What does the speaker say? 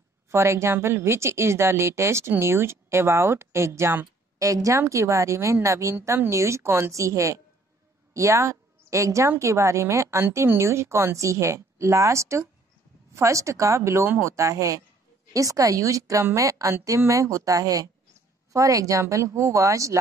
For example, which is the latest news about exam. Exam के बारे में नवीनतम न्यूज कौन सी है या एग्जाम के बारे में अंतिम न्यूज कौन सी है। लास्ट फर्स्ट का विलोम होता है। इसका यूज क्रम में अंतिम में होता है। For example, who was